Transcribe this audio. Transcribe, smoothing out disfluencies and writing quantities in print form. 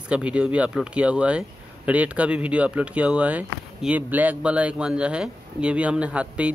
इसका वीडियो भी अपलोड किया हुआ है, रेड का भी वीडियो अपलोड किया हुआ है। ये ब्लैक वाला एक मांझा है, ये भी हमने हाथ पे ही।